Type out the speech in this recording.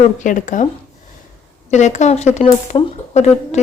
കുറുക്കിയെടുക്കാം. ഇതിലേക്ക് ആവശ്യത്തിന് ഉപ്പും ഒരു.